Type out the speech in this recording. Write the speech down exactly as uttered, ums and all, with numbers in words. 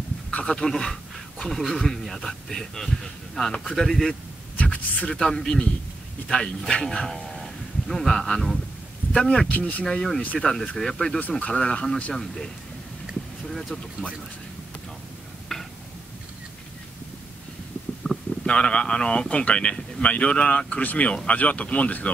かかとのこの部分に当たって、あの下りで着地するたんびに痛いみたいなのが、あの痛みは気にしないようにしてたんですけど、やっぱりどうしても体が反応しちゃうんで、それがちょっと困りましたね。なかなかあの今回ね、まあ、いろいろな苦しみを味わったと思うんですけど。